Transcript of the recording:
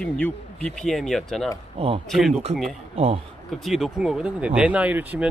16 BPM이었잖아. 제일 높은 게. 그럼 되게 높은 거거든. 근데 내 나이로 치면.